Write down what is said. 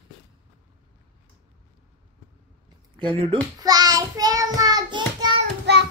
Can you do? Five.